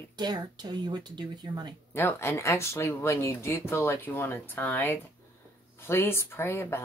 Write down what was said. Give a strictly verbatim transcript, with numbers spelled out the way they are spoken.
dare tell you what to do with your money. No, and actually, when you do feel like you want to tithe, please pray about